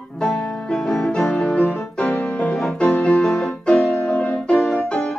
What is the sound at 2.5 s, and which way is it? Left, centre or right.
Music, centre.